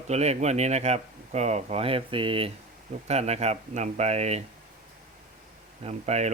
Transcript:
ตัวเลขงวดนี้นะครับ ก็ขอให้ FC ทุกท่านนะครับนำไป